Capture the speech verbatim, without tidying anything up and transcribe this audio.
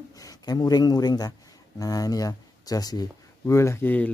Kayak muring-muring ta. Nah, ini ya jos sih. Wah, lagi.